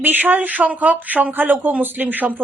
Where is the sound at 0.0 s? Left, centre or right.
Right.